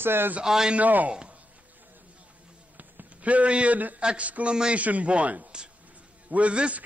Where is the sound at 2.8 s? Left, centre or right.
Right.